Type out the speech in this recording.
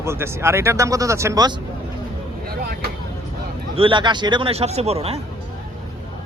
বলতেছি। আর এটার দাম কত যাচ্ছেন বস? 2,80,000। এটা মনে হয় সবচেয়ে বড় না?